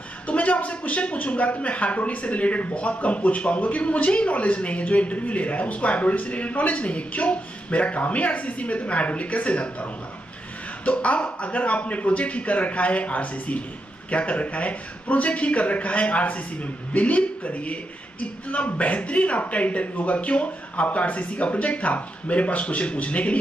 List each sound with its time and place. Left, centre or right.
0.3 s a man's voice: left
10.9 s a man's voice: left